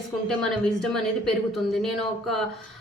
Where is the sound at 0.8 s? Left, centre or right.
Centre.